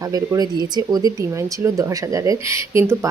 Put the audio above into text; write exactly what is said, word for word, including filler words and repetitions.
বের করে দিয়েছে। ওদের ডিমান্ড ছিল দশ হাজারের, কিন্তু।